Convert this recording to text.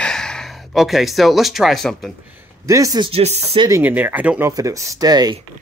Okay, so let's try something. This is just sitting in there. I don't know if it'll stay.